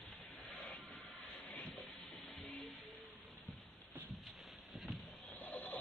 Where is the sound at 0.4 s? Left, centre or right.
Left.